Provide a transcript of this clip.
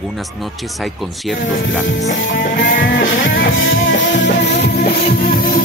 Algunas noches hay conciertos gratis.